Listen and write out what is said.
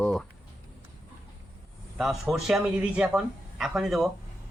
তা সর্ষে আমি দিয়ে দিয়েছি, এখন দিয়ে দেবো।